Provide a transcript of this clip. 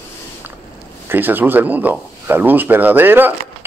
Cristo es luz del mundo, la luz verdadera.